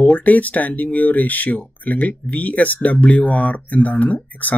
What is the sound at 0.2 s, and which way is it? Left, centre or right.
Speech, left.